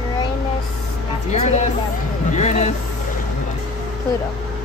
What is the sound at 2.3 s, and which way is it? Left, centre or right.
Speech, centre.